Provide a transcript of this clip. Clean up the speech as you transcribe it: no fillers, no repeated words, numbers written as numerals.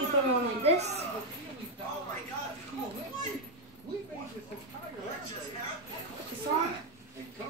You put them on like this. Put this on.